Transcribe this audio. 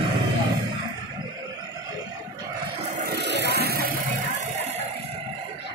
(no speech)